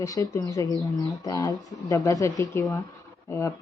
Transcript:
कसे तुम्ही सगळेजण? तर आज डब्यासाठी किंवा.